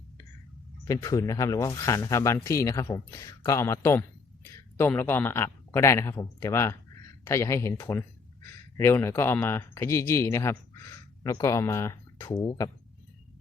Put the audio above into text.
เป็นผื่นนะครับ หรือว่าขันนะครับบางที่นะครับ ผมก็เอามาต้ม ต้มแล้วก็เอามาอาบก็ได้นะครับ ผมแต่ว่าถ้าอยากให้เห็นผล เร็วหน่อยก็เอามาขยี้ๆนะครับ แล้วก็เอามาถูกับ